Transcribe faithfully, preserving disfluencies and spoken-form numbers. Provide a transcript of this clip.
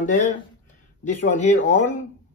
There. This one here on.